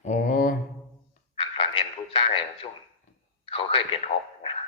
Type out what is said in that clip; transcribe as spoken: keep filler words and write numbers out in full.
อ๋อ อันฝันเห็นผู้ชายซุ่มเขาเคยเป็นหกนะ